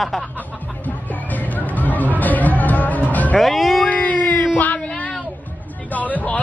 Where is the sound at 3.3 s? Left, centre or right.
Centre.